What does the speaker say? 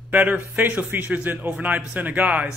Better facial features than over 90% of guys.